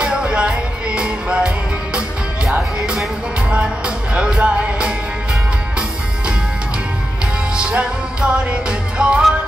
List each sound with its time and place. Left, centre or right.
0.0 s music: centre
3.4 s music: centre
7.5 s music: centre